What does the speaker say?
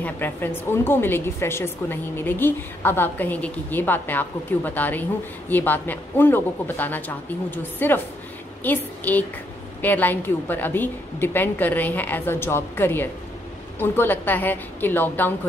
हैं, प्रेफरेंस उनको मिलेगी, फ्रेशर्स को नहीं मिलेगी। अब आप कहेंगे कि ये बात मैं आपको क्यों बता रही हूँ, ये बात मैं उन लोगों को बताना चाहती हूँ जो सिर्फ इस एक एयरलाइन के ऊपर अभी डिपेंड कर रहे हैं as a job career. उनको लगता है कि लॉकडाउन।